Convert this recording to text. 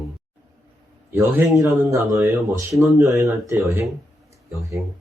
여행이라는 단어예요. 뭐 신혼여행할 때 여행, 여행.